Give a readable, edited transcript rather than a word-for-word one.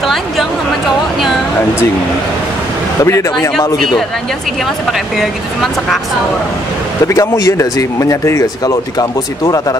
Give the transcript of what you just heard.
Telanjang sama cowoknya. Anjing. Tapi dia tidak punya malu gitu. Nggak telanjang sih, dia masih pakai BH gitu, cuman sekasur. Tapi kamu iya enggak sih, menyadari nggak sih kalau di kampus itu rata-rata